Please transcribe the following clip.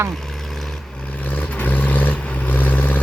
ง